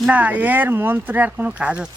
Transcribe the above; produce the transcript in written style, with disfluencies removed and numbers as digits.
না, এর মন্ত্রে আর কোনো কাজ হচ্ছে।